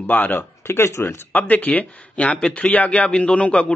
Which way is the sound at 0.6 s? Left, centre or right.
Left.